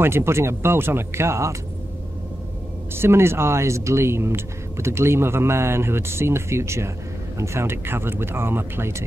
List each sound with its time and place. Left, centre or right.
0.0 s speech: right
2.9 s speech: right